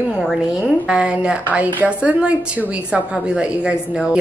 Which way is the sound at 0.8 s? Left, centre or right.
Centre.